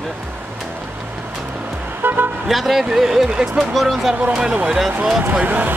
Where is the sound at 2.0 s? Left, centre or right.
Right.